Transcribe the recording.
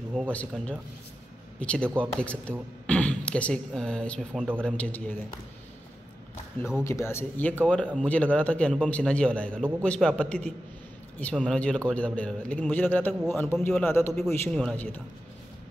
चूहों का शिकंजा। पीछे देखो, आप देख सकते हो कैसे इसमें फ़ॉन्ट वगैरह में चेंज किए गए। लहू के प्यासे। ये कवर मुझे लग रहा था कि अनुपम सिन्हा जी वाला आएगा, लोगों को इस पर आपत्ति थी, इसमें मनोज जी वाला कवर ज़्यादा बढ़िया लग रहा है, लेकिन मुझे लग रहा था कि वो अनुपम जी वाला आता तो भी कोई इशू नहीं होना चाहिए था।